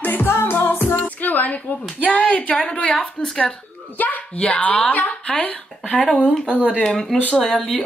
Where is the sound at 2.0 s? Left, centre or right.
Left.